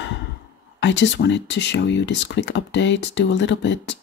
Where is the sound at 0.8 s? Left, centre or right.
Left.